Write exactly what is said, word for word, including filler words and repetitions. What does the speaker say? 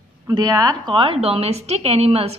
They are called domestic animals.